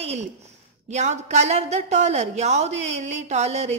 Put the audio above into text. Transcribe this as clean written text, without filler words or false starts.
ಇಲ್ಲಿ ಯಾವ್ದು colour the taller, ಯಾವುದು ಇಲ್ಲಿ ಟಾಲರ್.